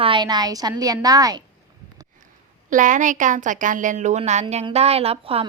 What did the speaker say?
ายในชั้นเรียนได้ และในการจัดการเรียนรู้นั้นยังได้รับความ